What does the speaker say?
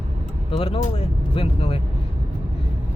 Повернули, вимкнули.